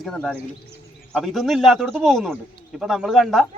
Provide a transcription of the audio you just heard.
ആരെങ്കിലും? അപ്പൊ ഇതൊന്നും ഇല്ലാത്തടത്ത് പോകുന്നുണ്ട്. ഇപ്പൊ നമ്മൾ കണ്ട.